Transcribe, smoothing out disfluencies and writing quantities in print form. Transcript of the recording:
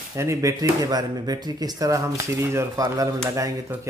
यानी बैटरी के बारे में, बैटरी किस तरह हम सीरीज और पैरेलल में लगाएंगे तो क्या।